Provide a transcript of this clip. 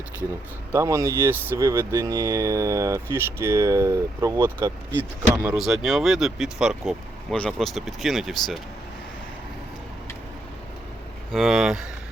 Підкинув. Там он є виведені фішки, проводка під камеру заднього виду, під фаркоп. Можна просто підкинути і все.